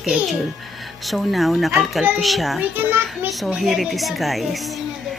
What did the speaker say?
Schedule. So now, nakalkal ko siya. So here it is, guys.